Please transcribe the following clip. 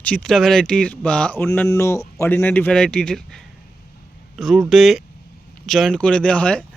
চিত্রা ভ্যারাইটির বা অন্যান্য অর্ডিনারি ভ্যারাইটির রুটে জয়েন্ট করে দেওয়া হয়।